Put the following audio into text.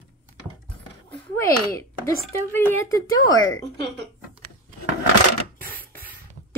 Wait, there's nobody at the door.